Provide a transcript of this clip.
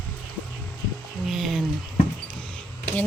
Yan. Yan.